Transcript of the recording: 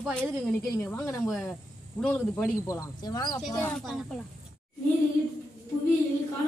அப்பா எதுக்கு இங்க நிக்கிறீங்க? வாங்க நம்ம உணவகத்துக்கு படிக்க போலாம். சரி வாங்க போலாம். நீரில் புவியில்.